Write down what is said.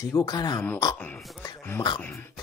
Tikukhala.